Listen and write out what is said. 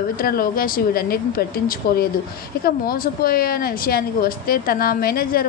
పవిత్ర లోకేష్ వీటన్నిటిని పట్టించుకోలేదు. ఇక మోసపోయిన విషయానికి వస్తే తన మేనేజర్.